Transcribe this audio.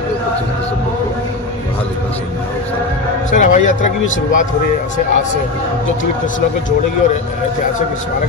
25 दिसंबर को पढ़ा लिखा समझा और सलाह। सर, हवाई यात्रा की भी शुरुआत हो रही है यहाँ से आज से, जो तीर्थ स्थलों को जोड़ेगी और ऐतिहासिक स्मारक।